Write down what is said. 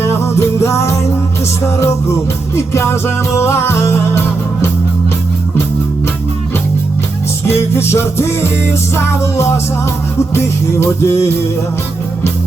Один день тисне руку і каже: "Бувай". Скільки чортів завелося у тихій воді.